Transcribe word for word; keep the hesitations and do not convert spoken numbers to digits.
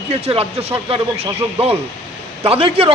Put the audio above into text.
গিয়েছে রাজ্য সরকার এবং শাসক দল, তাদেরকে।